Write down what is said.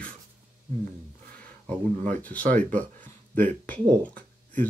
I wouldn't like to say, but their pork is